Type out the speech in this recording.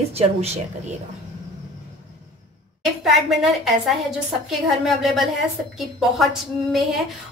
ज़रूर शेयर करिएगा। ये फैट बर्नर ऐसा है जो सबके घर में अवेलेबल है, सबकी पहुंच में है।